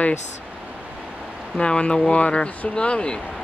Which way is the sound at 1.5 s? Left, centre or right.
Left.